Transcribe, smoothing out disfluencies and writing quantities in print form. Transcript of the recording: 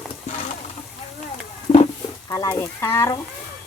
అలాగే కారం.